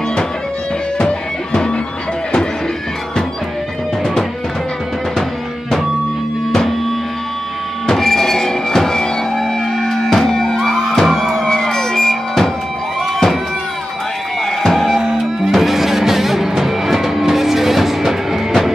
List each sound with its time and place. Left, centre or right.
0.9 s music: left
7.8 s music: centre
11.4 s music: centre
14.4 s music: centre
15.0 s music: centre
15.5 s music: centre